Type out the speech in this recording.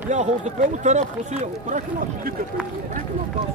Ya hozuk ve bu taraf kosuyor. Bırakın abi.